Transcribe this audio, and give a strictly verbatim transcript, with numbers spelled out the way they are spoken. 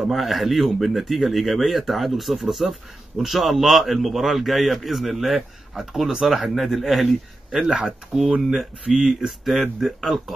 مع أهاليهم بالنتيجة الإيجابية تعادل صفر صفر، وان شاء الله المباراة الجاية بإذن الله هتكون لصالح النادي الأهلي اللي هتكون في استاد القاهرة.